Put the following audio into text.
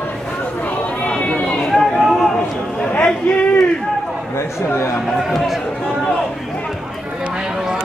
Adeso la moto.